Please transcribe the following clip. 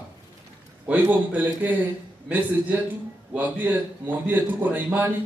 Kwa hivyo mpelekee message yetu, mwambie tuko na imani.